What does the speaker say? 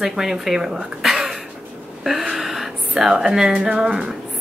Like my new favorite look. So, and then,